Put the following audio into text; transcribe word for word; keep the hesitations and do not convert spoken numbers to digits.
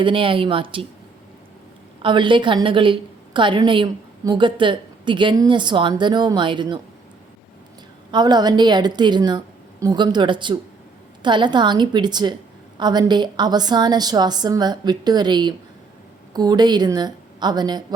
വേദനയായി മാറ്റി. അവളുടെ കണ്ണുകളിൽ കരുണയും മുഖത്ത് തികഞ്ഞ സ്വാന്തനവുമായിരുന്നു. അവൾ അവൻ്റെ അടുത്തിരുന്ന് മുഖം തുടച്ചു. തല താങ്ങിപ്പിടിച്ച് അവൻ്റെ അവസാന ശ്വാസം വിട്ടുവരെയും കൂടെയിരുന്ന് അവന്.